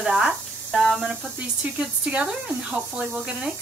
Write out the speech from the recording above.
That. I'm going to put these two kids together and hopefully we'll get an egg.